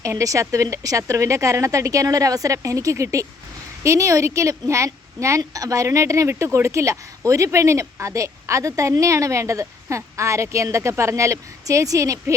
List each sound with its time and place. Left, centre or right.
0.0 s a woman's voice: right